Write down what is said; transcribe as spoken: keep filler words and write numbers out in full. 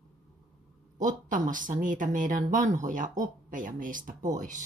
Ottamassa niitä meidän vanhoja oppeja meistä pois.